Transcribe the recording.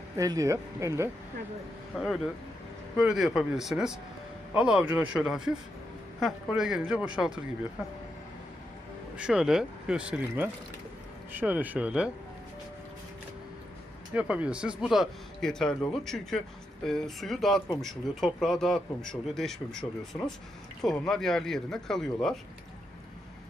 Elle yap, elle. Ha, böyle. Ha, öyle. Böyle de yapabilirsiniz. Al avucuna şöyle hafif. Heh, oraya gelince boşaltır gibi yap. Heh. Şöyle göstereyim ben. Şöyle şöyle yapabilirsiniz. Bu da yeterli olur. Çünkü suyu dağıtmamış oluyor. Toprağı dağıtmamış oluyor. Deşmemiş oluyorsunuz. Tohumlar yerli yerine kalıyorlar.